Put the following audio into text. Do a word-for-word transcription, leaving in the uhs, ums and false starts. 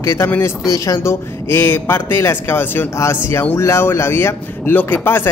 Que también estoy echando eh, parte de la excavación hacia un lado de la vía. Lo que pasa